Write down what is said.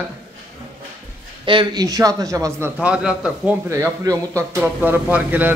Ev inşaat aşamasında tadilatta komple yapılıyor. Mutfak dolapları, parkeler.